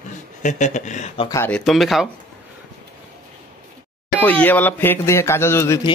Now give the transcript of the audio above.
अब खा रही है, तुम भी खाओ। देखो ये वाला फेंक दी है, काजल जो दी थी।